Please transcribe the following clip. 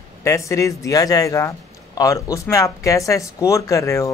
Test series दिया जाएगा और उसमें आप कैसा स्कोर कर रहे हो।